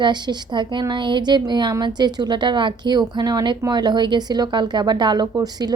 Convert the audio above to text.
শেষ থাকে না। এই যে আমার যে চুলাটা রাখি ওখানে অনেক ময়লা হয়ে গেছিলো, কালকে আবার ডালও পড়ছিল।